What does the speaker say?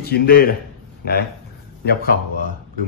9D này. Đấy, nhập khẩu từ.